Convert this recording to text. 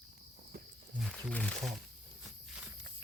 จูนพร้อม